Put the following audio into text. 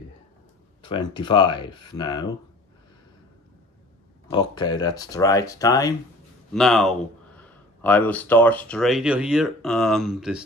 25 now. Okay, that's the right time. Now I will start the radio here. This